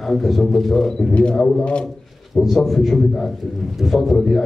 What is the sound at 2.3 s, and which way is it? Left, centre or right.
A man's voice, centre.